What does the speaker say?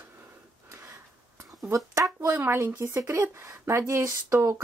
Вот такой маленький секрет. Надеюсь, что